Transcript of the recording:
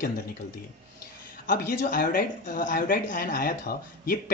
के अंदर निकलती है। अब ये जो आयोडाइड आयन आया था ये।